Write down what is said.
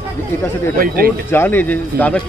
যে এটা সেটা এটা, ও জানে যে দাদা।